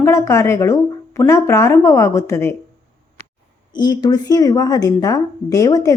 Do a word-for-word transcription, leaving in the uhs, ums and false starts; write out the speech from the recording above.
ಮಂಗಳ ಕಾರ್ಯಗಳು ಪುನಃ ಪ್ರಾರಂಭವಾಗುತ್ತದೆ. ಈ ತುಳಸಿ ವಿವಾಹದಿಂದ ದೇವತೆ.